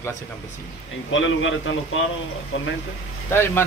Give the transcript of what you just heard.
Clase campesina. ¿En cuáles lugares están los paros actualmente? Está el